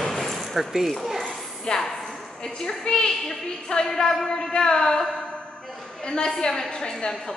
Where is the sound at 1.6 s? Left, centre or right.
Centre.